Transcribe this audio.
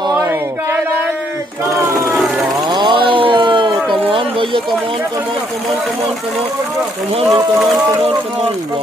Wow, come on भैया, come on come on come on come on come on come on come on come on come on.